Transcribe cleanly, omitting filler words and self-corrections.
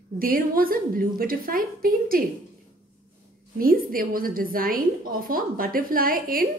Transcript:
There was a blue butterfly painted. Means there was a design of a butterfly in